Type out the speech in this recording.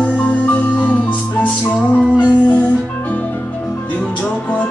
Espressione di un gioco.